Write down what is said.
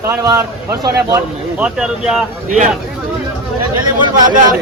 ત્રણ વાર 272 રૂપિયા.